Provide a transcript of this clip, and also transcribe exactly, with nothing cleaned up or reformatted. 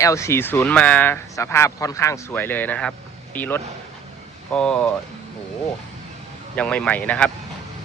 แอล สี่สิบ มาสภาพค่อนข้างสวยเลยนะครับ ปีรถ ก็โห ยังใหม่ๆนะครับ